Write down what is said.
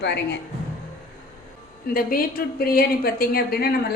பாருங்கள். இந்த பீட்ரூட் பிரியாணி பார்த்தீங்க அப்படின்னா நம்ம